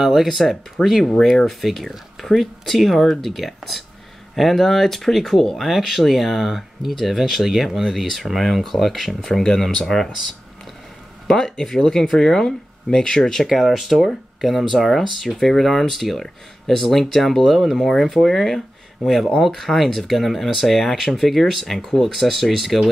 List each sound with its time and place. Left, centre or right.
0.0 s speech: centre
0.8 s speech: centre
1.2 s speech: centre
11.2 s speech: centre
13.5 s speech: centre